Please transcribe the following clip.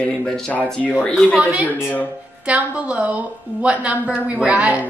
Then shout out to you, or even if you're new. Down below what number we were at.